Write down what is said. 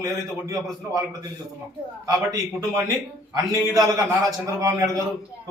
ఏదైతే వడ్డీ వ్యాపారస్తున్నారో వాళ్ళు కూడా తెలియజేస్తున్నాం. కాబట్టి ఈ కుటుంబాన్ని అన్ని విధాలుగా నారా చంద్రబాబు నాయుడు గారు.